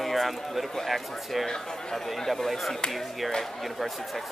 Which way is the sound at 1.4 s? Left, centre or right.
Centre.